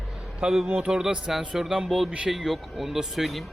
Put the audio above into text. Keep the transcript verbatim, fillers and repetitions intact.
Tabi bu motorda sensörden bol bir şey yok. Onu da söyleyeyim.